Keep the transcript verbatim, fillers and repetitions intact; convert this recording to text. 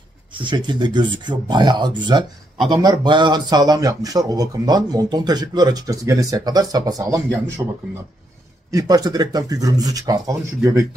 Şu şekilde gözüküyor. Bayağı güzel. Adamlar bayağı sağlam yapmışlar o bakımdan. Monton teşekkürler açıkçası. Gelesiye kadar sapasağlam gelmiş o bakımdan. İlk başta direkten figürümüzü çıkartalım. Şu göbek.